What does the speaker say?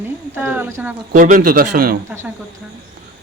তা আলোচনা করতে করবেন তো তার সঙ্গে? তার সঙ্গে করতে হবে।